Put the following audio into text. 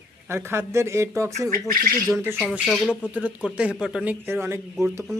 আর খাদ্যের এই টক্সিন উপস্থিতিজনিত সমস্যাগুলো প্রতিরোধ করতে হেপাটনিক এর অনেক গুরুত্বপূর্ণ।